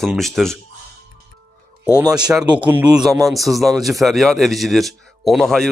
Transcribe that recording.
Yaratılmıştır. Ona şer dokunduğu zaman sızlanıcı feryat edicidir. Ona hayır.